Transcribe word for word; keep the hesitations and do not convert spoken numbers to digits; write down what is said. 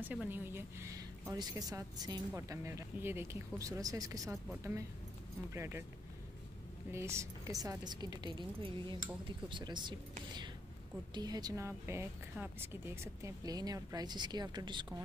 से बनी हुई है और इसके साथ सेम बॉटम मिल रहा है। ये देखिए, खूबसूरत से इसके साथ बॉटम है, एम्ब्रॉयडर्ड लेस के साथ इसकी डिटेलिंग हुई हुई है। बहुत ही खूबसूरत सी कुर्ती है जनाब। बैक आप इसकी देख सकते हैं, प्लेन है और प्राइस इसकी आफ्टर डिस्काउंट।